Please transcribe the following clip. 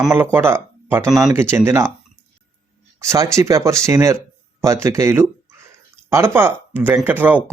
సామర్లకోట పట్టణానికి చెందిన సాక్షి paper senior పాత్రికేయులు అడప వెంకట్రావు.